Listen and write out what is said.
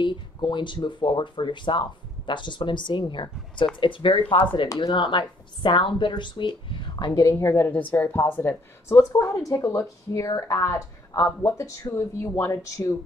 Going to move forward for yourself. That's just what I'm seeing here. So it's very positive, even though it might sound bittersweet, I'm getting here that it is very positive. So let's go ahead and take a look here at what the two of you wanted to